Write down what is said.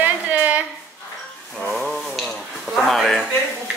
Oh, fatto male?